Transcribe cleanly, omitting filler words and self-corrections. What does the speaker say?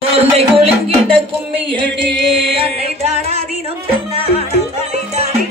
குலுங்கிட கும்மி அடியே. தன்னை தானாதீனம்.